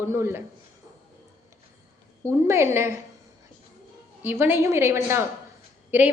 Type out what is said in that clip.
ஒன்றும் இல்லை. உண்மை என்ன? இவனையும் இறைவன் தான்.